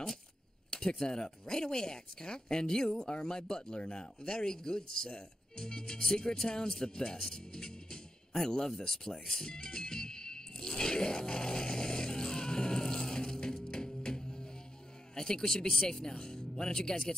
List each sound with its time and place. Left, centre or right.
0.7 s speech: centre
7.5 s music: left
15.1 s speech: left